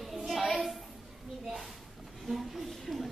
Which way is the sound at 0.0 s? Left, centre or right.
Centre.